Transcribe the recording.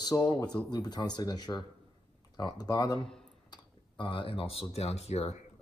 Sole with the Louboutin signature out at the bottom, and also down here.